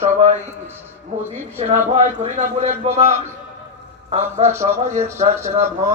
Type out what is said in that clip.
সবাই মুজিব সেনা ভয় করি না বুলেট বোমা, আমরা সবাই এরশাদ সেনা ভয়।